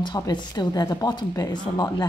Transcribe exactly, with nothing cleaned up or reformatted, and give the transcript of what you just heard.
Top is still there. The bottom bit is a lot less.